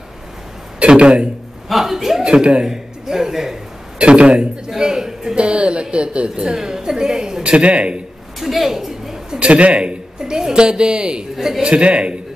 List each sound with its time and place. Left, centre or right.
0.7 s speech: right
1.7 s speech: centre
2.6 s a sound: centre
4.0 s a woman's voice: right
4.6 s a sound: right
5.3 s a woman's voice: right
6.5 s a woman's voice: centre
7.4 s a woman's voice: right
8.4 s a woman's voice: centre
8.7 s a sound: centre
9.4 s a sound: right
10.3 s a woman's voice: right
11.6 s a woman's voice: right